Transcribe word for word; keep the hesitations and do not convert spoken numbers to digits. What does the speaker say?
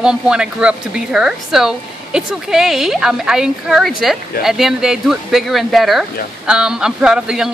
One point I grew up to beat her, so it's okay. Um, I encourage it. Yeah. At the end of the day, do it bigger and better. Yeah. Um, I'm proud of the young